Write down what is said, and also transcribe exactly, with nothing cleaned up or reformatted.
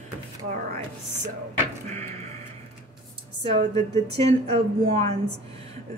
All right, so, so the, the Ten of Wands.